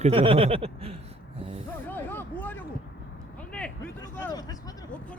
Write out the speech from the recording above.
그죠. 형, 뭐 하냐고? 왜 들어가?